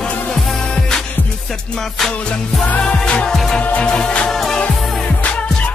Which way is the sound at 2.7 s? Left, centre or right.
Left.